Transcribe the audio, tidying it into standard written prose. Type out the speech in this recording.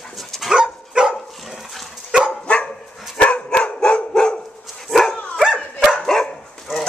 (no speech)